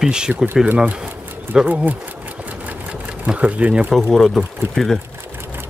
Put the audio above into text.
Пищи купили на дорогу, нахождение по городу. Купили.